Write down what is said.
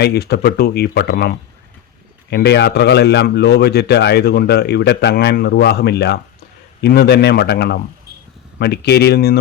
ഇഷ്ടപ്പെട്ടു ഈ പട്ടണം. എന്റെ യാത്രകളെല്ലാം ലോ ബജറ്റ് ആയതുകൊണ്ട് ഇവിടെ തങ്ങാൻ നിർവാഹമില്ല. ഇന്ന് തന്നെ മടങ്ങണം. മടിക്കേരിയിൽ നിന്നും.